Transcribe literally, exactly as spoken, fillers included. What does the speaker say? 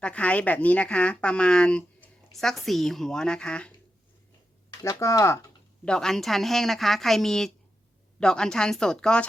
ตะไคร้แบบนี้นะคะ ประมาณ สักสี่หัวนะคะ แล้วก็ดอกอัญชันแห้งนะคะ ใครมี ดอกอัญชันสดก็